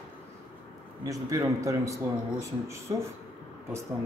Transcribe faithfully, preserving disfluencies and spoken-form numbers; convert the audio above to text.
Между первым и вторым слоем восемь часов по стандарту.